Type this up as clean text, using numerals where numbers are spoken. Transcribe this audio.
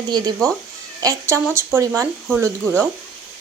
দিয়ে দিব 1 চামচ পরিমাণ হলুদ গুঁড়ো।